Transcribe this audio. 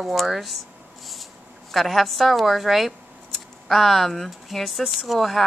Wars. Gotta have Star Wars, right? Here's the schoolhouse.